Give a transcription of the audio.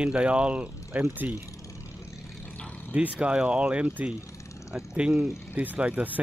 They all empty. These guys are all empty. I think this like the